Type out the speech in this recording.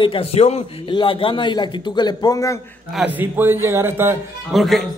Dedicación, la gana y la actitud que le pongan, así pueden llegar hasta... Porque...